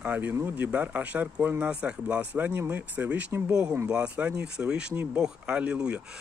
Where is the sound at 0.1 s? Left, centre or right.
Right.